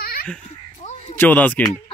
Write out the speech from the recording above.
14 second.